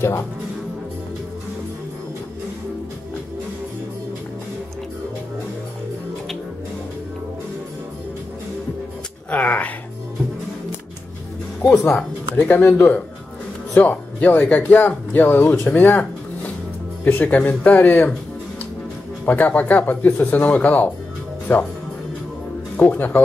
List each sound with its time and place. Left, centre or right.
9.3 s a sound: left
12.4 s speech: left
15.6 s a sound: left
17.0 s speech: left
19.2 s speech: left
22.8 s speech: left